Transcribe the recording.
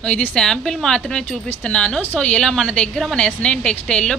ఇది శాంపిల్ మాత్రమే చూపిస్తున్నాను. సో ఇలా మన దగ్గర మన S9 టెక్స్టైల్లో.